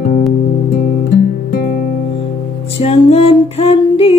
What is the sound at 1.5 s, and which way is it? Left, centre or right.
Music, left.